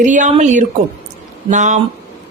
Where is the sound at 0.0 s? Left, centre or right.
Right.